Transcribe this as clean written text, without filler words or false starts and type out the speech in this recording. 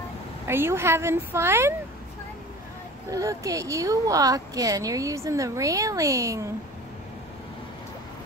Are you having fun? Look at you walking. You're using the railing.